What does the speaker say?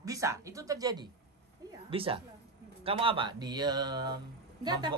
Bisa, itu terjadi. Iya. Bisa. Kamu apa? Diem. Enggak, tapi